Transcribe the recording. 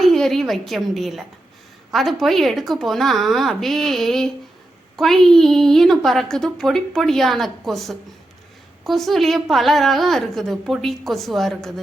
காய்கறி வைக்க முடியல. அதை போய் எடுக்க போனால் அப்படியே கொயின்னு பறக்குது பொடி பொடியான கொசு. கொசுலேயே பல ரகம் இருக்குது. பொடி கொசுவாக இருக்குது.